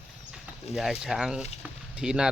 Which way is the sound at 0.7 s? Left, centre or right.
Centre.